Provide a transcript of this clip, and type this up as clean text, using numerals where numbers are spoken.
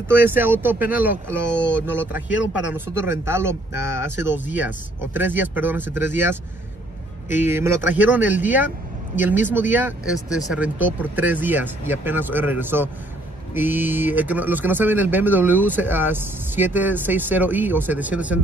Ese auto apenas nos lo trajeron para nosotros rentarlo hace 2 días, o 3 días, perdón, hace 3 días. Y me lo trajeron el día y el mismo día se rentó por 3 días y apenas hoy regresó. Y los que no saben, el BMW 760i o 760.